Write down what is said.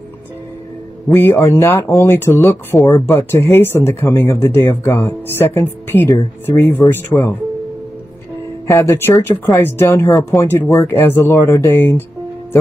We are not only to look for, but to hasten the coming of the day of God. 2 Peter 3, verse 12. Had the Church of Christ done her appointed work as the Lord ordained, the